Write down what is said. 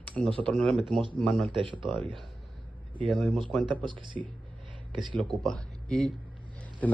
Nosotros no le metimos mano al techo todavía. Y ya nos dimos cuenta pues que sí lo ocupa. Y